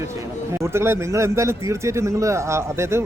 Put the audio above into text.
സുഹൃത്തുക്കളെ, നിങ്ങൾ എന്തായാലും തീർച്ചയായിട്ടും നിങ്ങൾ അതായത്.